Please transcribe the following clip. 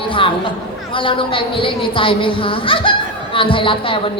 ถามว่าแล้วน้องแบงค์มีเลขในใจไหมคะ งานไทยรัฐแฟร์วัน